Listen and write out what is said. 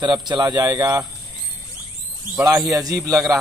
तरफ चला जाएगा। बड़ा ही अजीब लग रहा।